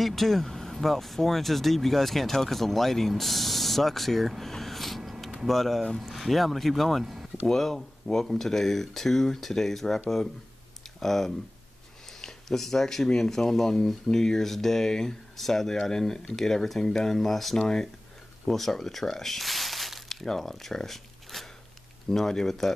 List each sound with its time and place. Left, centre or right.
0.0 s speech: centre
4.4 s a sound: centre
5.5 s speech: centre
7.4 s speech: centre
17.6 s speech: left
18.4 s speech: centre